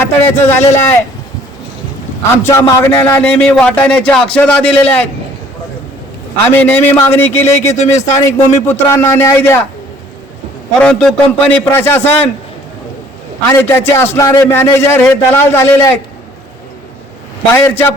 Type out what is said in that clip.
आतड्याचं झालेलं आहे. आमच्या मागण्यांना नेहमी वाटाण्याच्या अक्षता दिलेल्या आहेत. आम्ही नेहमी मागणी केली की तुम्ही स्थानिक भूमिपुत्रांना न्याय द्या, परंतु कंपनी प्रशासन आणि त्याचे असणारे मॅनेजर हे दलाल झालेले आहेत. बाहेरच्या.